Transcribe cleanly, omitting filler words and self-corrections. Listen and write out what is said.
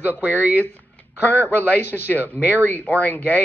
Aquarius, current relationship, married or engaged.